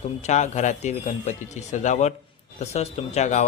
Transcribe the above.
तुमच्या घरातील गणपतीची सजावट तसंच तुमच्या गावात.